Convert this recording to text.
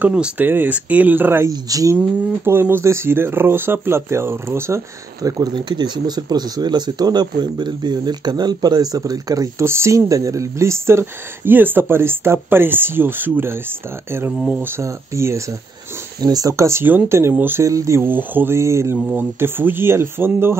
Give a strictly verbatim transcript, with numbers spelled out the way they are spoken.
Con ustedes el Raijin, podemos decir rosa, plateado rosa. Recuerden que ya hicimos el proceso de la acetona, pueden ver el video en el canal para destapar el carrito sin dañar el blister y destapar esta preciosura, esta hermosa pieza. En esta ocasión tenemos el dibujo del monte Fuji al fondo.